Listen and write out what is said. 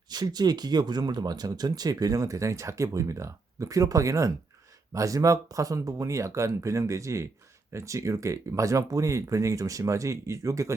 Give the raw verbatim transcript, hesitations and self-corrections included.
실제 기계 구조물도 마찬가지, 전체의 변형은 대단히 작게 보입니다. 그러니까 피로 파괴는 마지막 파손 부분이 약간 변형되지, 이렇게 마지막 부분이 변형이 좀 심하지 여기까지.